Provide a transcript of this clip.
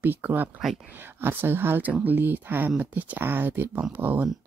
2គ្រាប់ ខ្លាចអត់សូវហឹរ ចឹងលាយថែមម្ទេសឆ្អើរទៀតបងប្អូន។